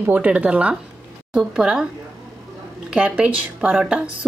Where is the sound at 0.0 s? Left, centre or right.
Right.